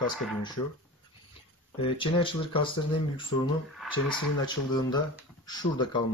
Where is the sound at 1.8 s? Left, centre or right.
Centre.